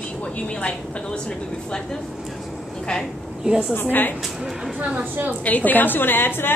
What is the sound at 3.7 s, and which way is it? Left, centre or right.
Speech, left.